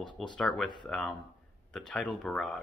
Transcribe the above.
We'll start with the title Barrage.